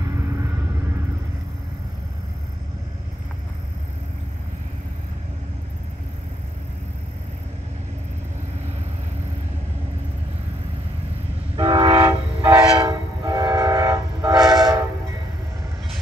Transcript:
(no speech)